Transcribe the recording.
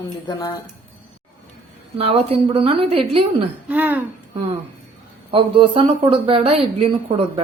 ಇದನ್ನ ನಾವ ತಿನ್ಬಿಡು. ನಾನು ಇದು ಇಡ್ಲಿ ಅವನ್ನ. ಅವಾಗ ದೋಸಾನು ಕೊಡೋದ್ ಬೇಡ, ಇಡ್ಲಿನೂ ಕೊಡೋದ್ ಬೇಡ.